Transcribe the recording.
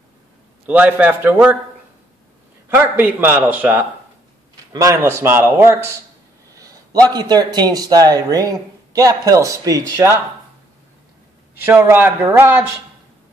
Life After Work, Heartbeat Model Shop, Mindless Model Works, Lucky 13 Styrene, Gap Hill Speed Shop, Showrod Garage,